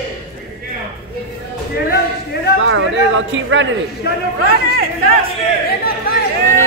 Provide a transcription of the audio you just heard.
Stand up, stand up. Spiral, there you go. Keep running it. Run it, faster.